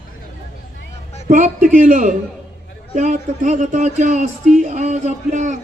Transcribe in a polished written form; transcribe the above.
प्राप्त केलं, त्या तथागताच्या अस्थी आज आपल्या.